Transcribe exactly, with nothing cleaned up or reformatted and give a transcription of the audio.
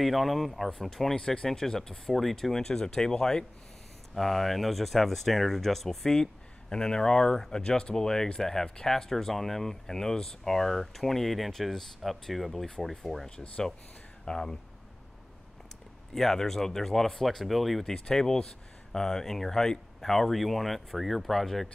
Feet on them are from twenty-six inches up to forty-two inches of table height. Uh, and those just have the standard adjustable feet. And then there are adjustable legs that have casters on them, and those are twenty-eight inches up to, I believe, forty-four inches. So, um, yeah, there's a, there's a lot of flexibility with these tables uh, in your height, however you want it for your project.